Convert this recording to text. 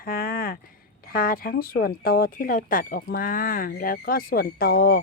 ทาทั้งส่วนตอที่เราตัดออกมา แล้วก็ส่วนตอ